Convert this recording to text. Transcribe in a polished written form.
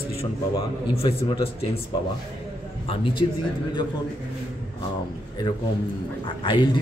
Lesion পাবা, ইমফাইসিমাটাস change পাবা। আর নিচের দিকে তুমি যখন এরকম আইএলডি।